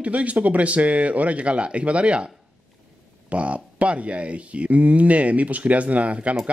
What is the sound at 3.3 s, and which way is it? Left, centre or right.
Speech, right.